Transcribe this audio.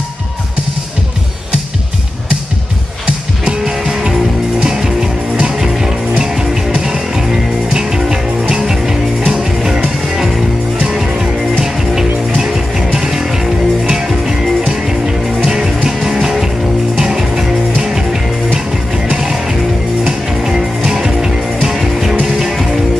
(no speech)